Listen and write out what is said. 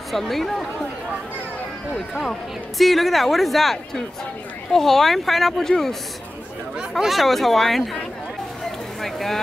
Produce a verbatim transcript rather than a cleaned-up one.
Selena? Holy cow. See, look at that. What is that, Toots? Oh, Hawaiian pineapple juice. I wish I was Hawaiian. Oh my God.